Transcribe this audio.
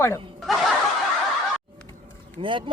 પડ્યો.